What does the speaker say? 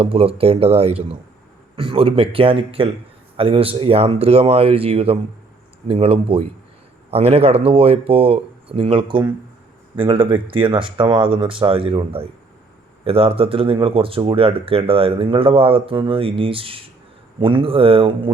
പുലർത്തേണ്ടതായിരുന്നു. ഒരു മെക്കാനിക്കൽ അല്ലെങ്കിൽ യാന്ത്രികമായൊരു ജീവിതം നിങ്ങളും പോയി. അങ്ങനെ കടന്നു പോയപ്പോൾ നിങ്ങൾക്കും നിങ്ങളുടെ വ്യക്തിയെ നഷ്ടമാകുന്നൊരു സാഹചര്യം ഉണ്ടായി. യഥാർത്ഥത്തിൽ നിങ്ങൾ കുറച്ചുകൂടി അടുക്കേണ്ടതായിരുന്നു. നിങ്ങളുടെ ഭാഗത്തു നിന്ന് മുൻ.